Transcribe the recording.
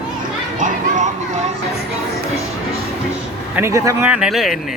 อันนี้คือทำงานให้เลยอันนี้